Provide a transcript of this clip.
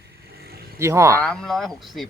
ยี่ห้อ 360